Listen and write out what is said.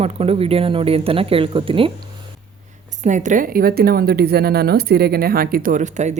ಮಾಡಿಕೊಂಡು ವಿಡಿಯೋನ ನೋಡಿ ಅಂತಲೇ ಕೇಳ್ಕೊತೀನಿ. ಸ್ನೇಹಿತರೆ, ಇವತ್ತಿನ ಒಂದು ಡಿಸೈನ ನಾನು ಸೀರೆಗೆ ಹಾಕಿ ತೋರಿಸ್ತಾ ಇದ್ದೀನಿ.